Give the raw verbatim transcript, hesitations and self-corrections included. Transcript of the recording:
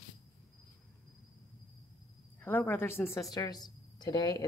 Hello, brothers and sisters. Today